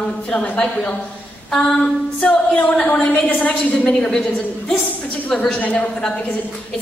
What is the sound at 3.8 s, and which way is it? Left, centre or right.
Speech, centre.